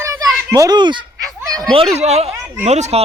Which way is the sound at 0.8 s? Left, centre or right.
Right.